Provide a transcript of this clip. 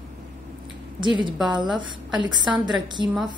9 баллов. Александр Акимов.